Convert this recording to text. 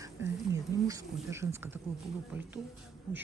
Нет, не мужское, это женское такое полупальто. Очень.